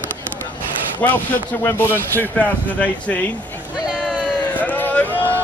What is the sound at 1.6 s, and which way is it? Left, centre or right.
Speech, left.